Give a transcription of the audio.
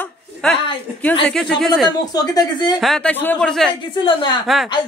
কি হয়েছে, কি হয়েছে, কি হয়েছে? মুখ চোখে দেখেছি। হ্যাঁ, তাই শুয়ে পড়েছে। গেছিল না। হ্যাঁ। আজ।